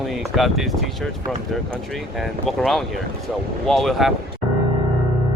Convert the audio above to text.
Got these t-shirts from their country and walk around here. So what will happen?